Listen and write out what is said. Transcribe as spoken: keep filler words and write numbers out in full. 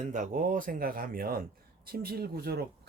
된다고 생각하면 침실 구조로.